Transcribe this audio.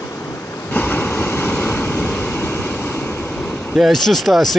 Yeah, it's just